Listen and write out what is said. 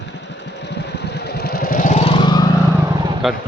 Cut.